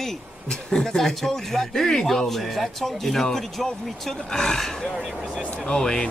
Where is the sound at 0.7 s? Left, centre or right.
Centre.